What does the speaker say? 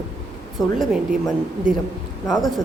சொல்ல வேண்டிய மந்திரம்.